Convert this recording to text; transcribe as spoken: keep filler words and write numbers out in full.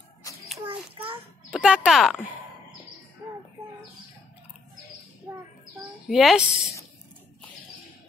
Petaka. Yes.